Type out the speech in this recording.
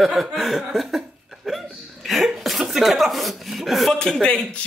Você quebra o fucking dente.